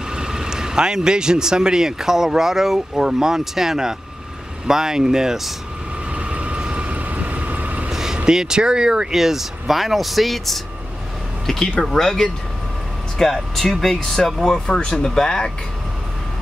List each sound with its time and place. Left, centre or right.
0.1 s speech: centre
6.1 s vehicle: right
7.0 s vehicle: right
7.9 s vehicle: centre
8.3 s speech: centre
14.7 s speech: left